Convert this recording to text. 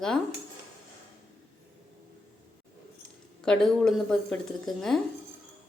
கடுகு உளுந்து பருப்பு எடுத்துருக்குங்க.